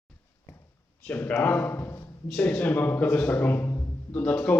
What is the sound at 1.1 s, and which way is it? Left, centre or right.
Speech, left.